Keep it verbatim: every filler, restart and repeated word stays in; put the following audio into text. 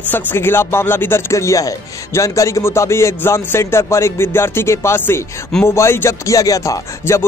शख्स के खिलाफ मामला भी दर्ज कर लिया है। जानकारी के मुताबिक एग्जाम सेंटर पर एक विद्यार्थी के पास से मोबाइल जब्त किया गया था। जब।